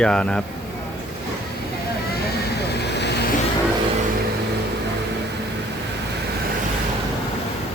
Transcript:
ยานะครับ